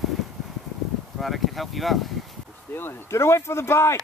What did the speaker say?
Glad I could help you out. You're stealing it. Get away from the bike!